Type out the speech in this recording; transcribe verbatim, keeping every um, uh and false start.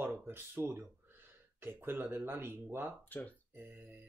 Per studio, che è quella della lingua, Certo. eh,